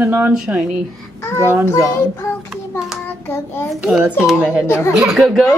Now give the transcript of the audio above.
The non-shiny Bronzong. Pokemon Go every Oh, that's gonna be in my head now. Go, go,